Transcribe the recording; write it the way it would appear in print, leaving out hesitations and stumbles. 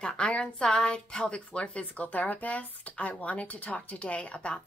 Ironside, pelvic floor physical therapist. I wanted to talk today about